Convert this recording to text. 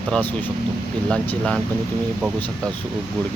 त्रास होऊ शकतो. पिल्लांची लहानपणी तुम्ही बघू शकता गुडघे.